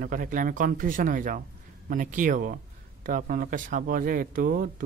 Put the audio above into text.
এনেকুৱা থাকিলে আমি কনফিউশ্যন হৈ যাওঁ, মানে কি হ'ব। তো আপোনালোকে চাব যে এইটো।